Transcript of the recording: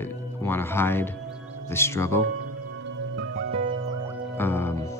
Want to hide the struggle.